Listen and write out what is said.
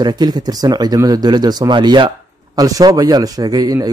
Saraakiil ka tirsan ciidamada dowladda Soomaaliya. Al-Shabaab ayaa la sheegay in ay.